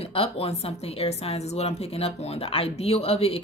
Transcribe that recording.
Up on something, air signs, is what I'm picking up on. The ideal of it, it